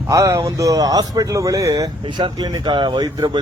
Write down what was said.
ಆ ಒಂದು ಹಾಸ್ಪಿಟಲ್ ಬಳಿ, ಇಶಾಂತ್ ಕ್ಲಿನಿಕ್ ವೈದ್ಯರ ಬಳಿ.